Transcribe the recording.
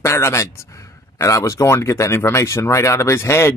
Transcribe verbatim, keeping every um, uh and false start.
Experiment. And I was going to get that information right out of his head.